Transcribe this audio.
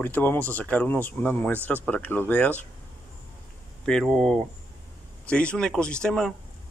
Ahorita vamos a sacar unas muestras para que los veas. Pero se hizo un ecosistema.